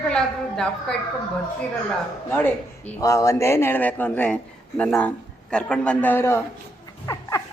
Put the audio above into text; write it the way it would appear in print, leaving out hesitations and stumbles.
ಜ್ಞಾಪಕ ಇಟ್ಕೊಂಡು ಬರ್ತೀರಲ್ಲ. ನೋಡಿ, ಒಂದೇನು ಹೇಳಬೇಕು ಅಂದರೆ, ನನ್ನ ಕರ್ಕೊಂಡು ಬಂದವರು.